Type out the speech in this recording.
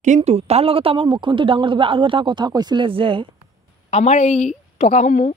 কিন্তু তাৰ লগতে আমাৰ মুখ্যমন্ত্ৰী ডাঙৰদেৱে আৰু এটা কথা কৈছিলে যে আমাৰ এই টকাসমূহ।